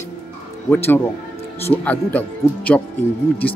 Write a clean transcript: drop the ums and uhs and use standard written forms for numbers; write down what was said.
Wetin wrong? So I do the good job in you this.